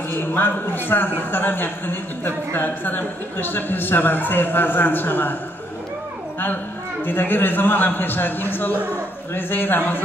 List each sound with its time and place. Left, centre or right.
0.1 s a woman's voice: left
7.1 s a woman's voice: left